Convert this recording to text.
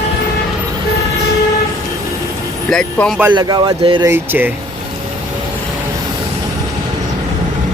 Platform પર લગાવવા જઈ રહી છે.